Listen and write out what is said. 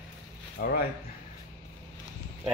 All right.